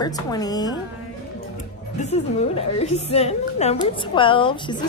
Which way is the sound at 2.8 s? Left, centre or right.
Centre.